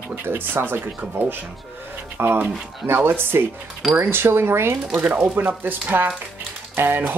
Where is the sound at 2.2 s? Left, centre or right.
Right.